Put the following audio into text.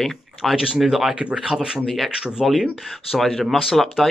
I just knew that I could recover from the extra volume. So I did a muscle up day.